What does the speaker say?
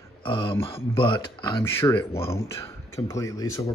But I'm sure it won't completely. So we're